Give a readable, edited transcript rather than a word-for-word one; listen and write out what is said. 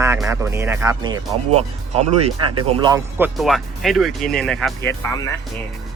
ากๆนะตัวนี้นะครับนี่พร้อมบวกพร้อมลุยอ่ะเดี๋ยวผมลองกดตัวให้ดูอีกทีนึงนะครับ test ปั๊มนะนี่